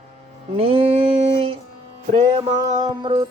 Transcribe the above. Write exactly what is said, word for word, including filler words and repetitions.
నీ ప్రేమామృత.